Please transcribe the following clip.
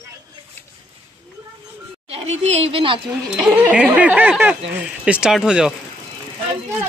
कह रही थी यहीं पे नाचूंगी। स्टार्ट हो जाओ।